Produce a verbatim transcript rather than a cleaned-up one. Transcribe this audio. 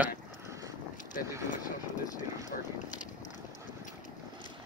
That they're doing social distancing and parking.